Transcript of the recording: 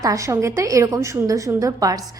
তার সঙ্গে তো এরকম সুন্দর সুন্দর পার্স।